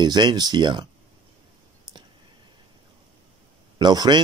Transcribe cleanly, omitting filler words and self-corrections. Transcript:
Esencia. La ofrenda.